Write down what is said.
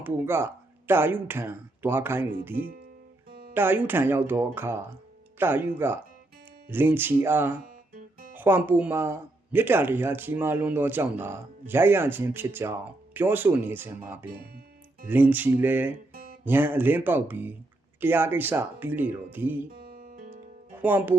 ပူကတာယုထံသွားခိုင်းလေသည်။တာယုထံရောက်သောအခါတာယုကလင်ချီအားဟွမ်ပူမှာမေတ္တာတရားကြီးမားလွန်းသောကြောင့်သာရိုက်ရခြင်းဖြစ်ကြောင်းပြောဆိုနေစဉ်မှာပင်လင်ချီလဲဉာဏ်အလင်းပေါက်ပြီးတရားကိစ္စပြီးလေတော့သည်။ဟွမ်ပူ။